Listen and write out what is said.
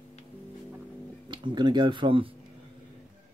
I'm going to go from